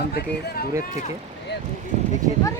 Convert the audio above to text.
থেকে দূরের থেকে দেখিয়ে দিই।